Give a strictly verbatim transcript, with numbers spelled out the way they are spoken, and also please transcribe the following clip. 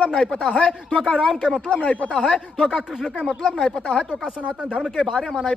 नहीं पता है, तो का राम के मतलब नहीं पता है, तो का कृष्ण के मतलब नहीं पता है, तो का सनातन धर्म के बारे में नहीं।